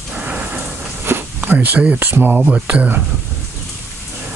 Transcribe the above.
I say it's small, but.